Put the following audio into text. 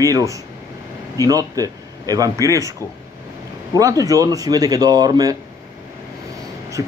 Virus di notte è vampiresco, durante il giorno si vede che dorme. Si